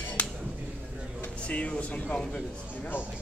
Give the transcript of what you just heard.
See you somehow in Vegas. Oh.